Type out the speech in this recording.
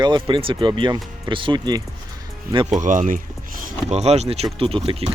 Але в принципі об'єм присутній, непоганий. Багажничок тут отакий.